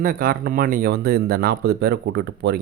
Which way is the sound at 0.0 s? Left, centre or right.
Right.